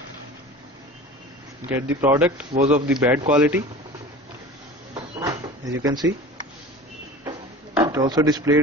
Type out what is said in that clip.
That the product was of the bad quality. As you can see, it also displayed.